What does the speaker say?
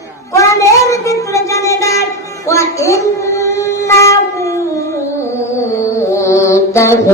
কোরআনের ভিতরে জানিয়ে দেয়, ওয়া ইন্নাহু।